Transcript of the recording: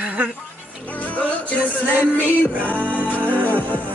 Oh, just let me ride.